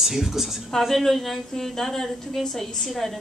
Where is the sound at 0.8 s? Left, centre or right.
Centre.